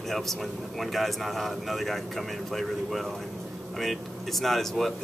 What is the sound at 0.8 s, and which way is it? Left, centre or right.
A man's voice, centre.